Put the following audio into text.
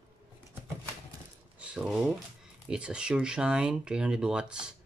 So it's a Sureshine 300 watts.